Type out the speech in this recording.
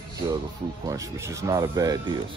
jug of fruit punch, which is not a bad deal.